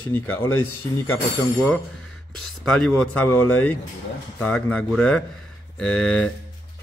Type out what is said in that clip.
Silnika. Olej z silnika pociągło, spaliło cały olej. Na górę. Tak, na górę.